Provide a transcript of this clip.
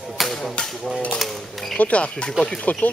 Trop tard, quand tu te retournes.